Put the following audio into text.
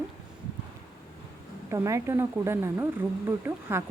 ಟೊಮ್ಯಾಟೊನ ಕೂಡ ನಾನು ರುಬ್ಬಿಟ್ಟು.